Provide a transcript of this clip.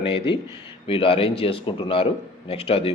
అనేది వీళ్ళు అరేంజ్ చేసుకుంటున్నారు. నెక్స్ట్ అది.